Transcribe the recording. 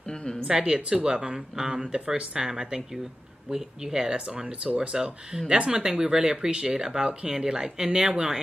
So I did two of them. The first time I think you had us on the tour. So that's one thing we really appreciate about Kandi. Like, and now we're on